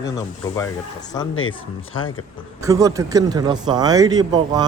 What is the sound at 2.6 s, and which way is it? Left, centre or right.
Speech, centre.